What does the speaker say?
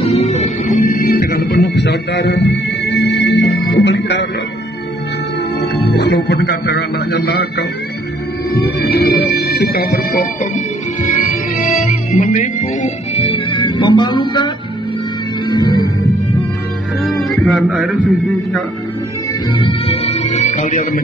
Dengan penuh kesadaran, memelihara, walaupun kadang anaknya nakal, suka berbohong, menipu, memalukan, dengan air susunya kalian.